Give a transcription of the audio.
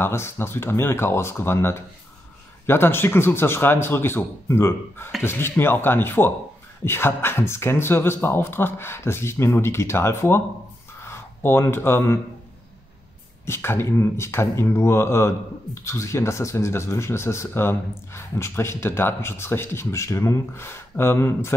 Jahres nach Südamerika ausgewandert. Ja, dann schicken Sie uns das Schreiben zurück. Ich so, nö, das liegt mir auch gar nicht vor. Ich habe einen Scan-Service beauftragt, das liegt mir nur digital vor. Und ich kann Ihnen nur zusichern, dass das, wenn Sie das wünschen, dass das entsprechend der datenschutzrechtlichen Bestimmungen.